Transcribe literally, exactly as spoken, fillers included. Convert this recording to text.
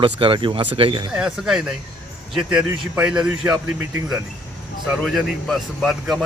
करा किंवा असं काही आहे? नाही, असं काही नाही. जे त्या दिवशी पहिल्या दिवशी आपली मीटिंग झाली सार्वजनिक बांधकामा.